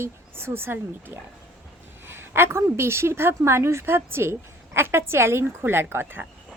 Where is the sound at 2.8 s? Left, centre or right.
Right.